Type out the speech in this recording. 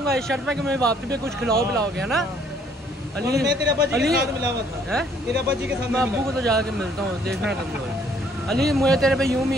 इस शर्त पे कि मैं वापसी पे कुछ खिलाओ पिलाओगे ना। अली मैं तेरे अब्बा जी के साथ मिला हुआ था। हैं? तेरे अब्बा जी के साथ। मैं अब्बू को तो जाके मिलता हूँ, देखना तुम लोग। अली मुझे तेरे पे यूं।